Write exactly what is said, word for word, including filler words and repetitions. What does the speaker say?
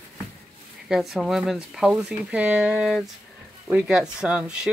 Got some women's posy pads. We got some shoes.